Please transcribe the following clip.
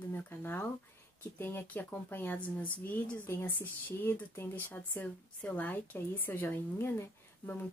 Do meu canal, que tem aqui acompanhado os meus vídeos, tem assistido, tem deixado seu like aí, seu joinha, né? Meu muito